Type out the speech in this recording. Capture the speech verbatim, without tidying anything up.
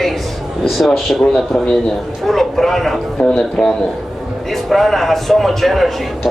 Wysyła szczególne promienie, full of prana. Pełne prany. This prana has so much energy. Ta